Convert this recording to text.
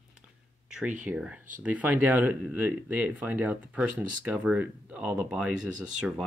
tree here. So they find out the person discovered all the bodies is a survivor.